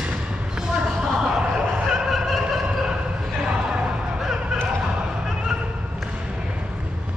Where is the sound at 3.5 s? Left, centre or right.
Centre.